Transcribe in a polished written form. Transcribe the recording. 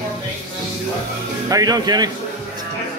How you doing, Kenny?